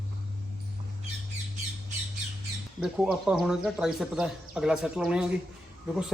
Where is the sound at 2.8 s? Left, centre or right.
Centre.